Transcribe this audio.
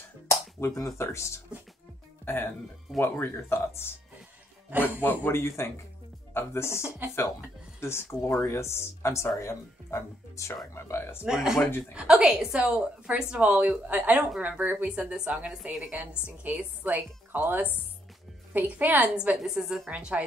Lupin the Thirst. And what were your thoughts? What do you think of this film? This glorious... I'm sorry, I'm showing my bias. What did you think? Okay, so first of all, I don't remember if we said this, so I'm going to say it again just in case. Like, call us fake fans, but this is a franchise.